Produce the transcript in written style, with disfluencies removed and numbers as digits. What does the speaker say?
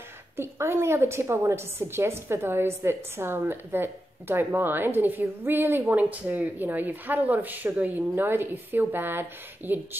The only other tip I wanted to suggest for those that don't mind, and if you're really wanting to, you know, you've had a lot of sugar, you know that you feel bad, you